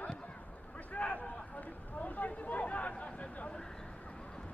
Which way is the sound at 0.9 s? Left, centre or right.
Left.